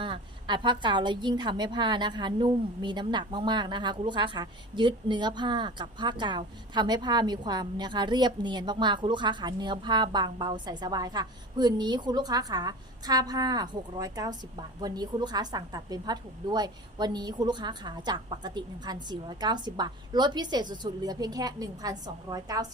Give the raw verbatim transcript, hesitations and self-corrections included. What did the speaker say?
อัดผ้ากาวแล้วยิ่งทำให้ผ้านะคะ นุ่มมีน้ำหนักมากๆนะคะ คุณลูกค้าคะยึดเนื้อผ้ากับผ้ากาวทำให้ผ้ามีความนะคะเรียบเนียนมากๆ คุณลูกค้าขาเนื้อผ้าบางเบาใส่สบายค่ะผืนนี้คุณลูกค้าขาค่าผ้า หกร้อยเก้าสิบ บาท วันนี้คุณลูกค้าสั่งตัดเป็นผ้าถุงด้วย วันนี้คุณลูกค้าขาจากปกติ หนึ่งพันสี่ร้อยเก้าสิบ บาท ลดพิเศษสุดๆ เหลือเพียงแค่ หนึ่งพันสองร้อยเก้าสิบ